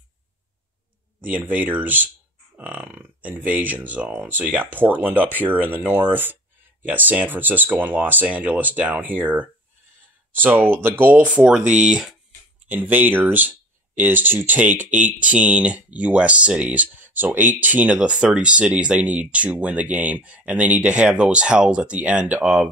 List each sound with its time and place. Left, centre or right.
1.2 s speech: right
2.5 s a sound: right
3.0 s speech: right; by 12.1 s centre
12.6 s speech: right
17.9 s speech: centre